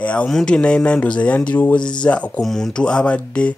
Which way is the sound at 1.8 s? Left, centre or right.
Left.